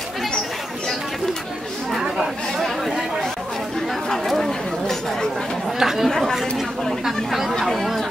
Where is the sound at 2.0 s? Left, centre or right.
Centre.